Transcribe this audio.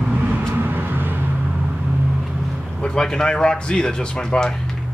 Looked like an IROC Z that just went by.